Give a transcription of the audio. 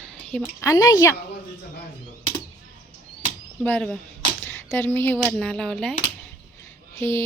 हे आणा या. बरं बरं. तर मी हे वरणा लावला आहे. हे.